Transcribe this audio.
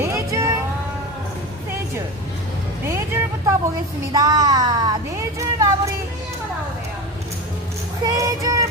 네 줄, 세 줄, 네 줄부터 보겠습니다. 네 줄 마무리. 세 줄.